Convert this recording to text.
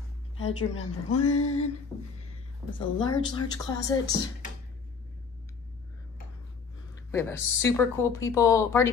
Bedroom number one with a large, large closet. We have a super cool party.